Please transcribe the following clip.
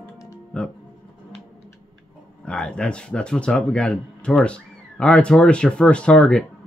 Oh. All right, that's what's up. We got a tortoise. All right, tortoise, your first target.